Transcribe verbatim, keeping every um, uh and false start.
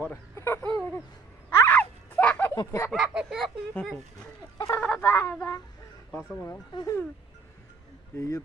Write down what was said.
Bora. Ai! Passa a mão nela. E aí.